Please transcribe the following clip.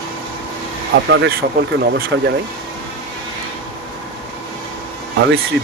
আপনাদের সকলকে নমস্কার জানাই। আমি শ্রী।